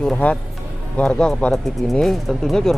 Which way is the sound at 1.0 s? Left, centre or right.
Centre.